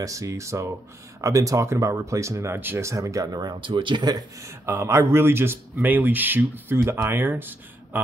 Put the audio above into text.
SC. So I've been talking about replacing it, and I just haven't gotten around to it yet. I really just mainly shoot through the irons.